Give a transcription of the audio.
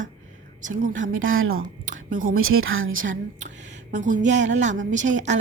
ฉันคงทำไม่ได้หรอก มันคงไม่ใช่ทางฉัน มันคงแย่แล้วล่ะ มันไม่ใช่อะไร